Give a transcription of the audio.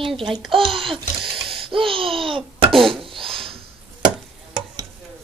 Like, oh, oh.